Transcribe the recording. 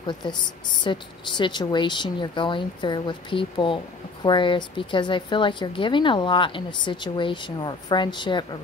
With this situation you're going through with people, Aquarius, because I feel like you're giving a lot in a situation or a friendship, a